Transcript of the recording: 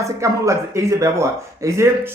কাছে কেমন লাগছে এই যে ব্যবহার, এই যে।